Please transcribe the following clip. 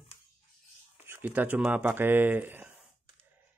Terus kita cuma pakai.